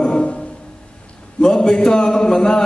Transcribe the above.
תנועת בית"ר מנה.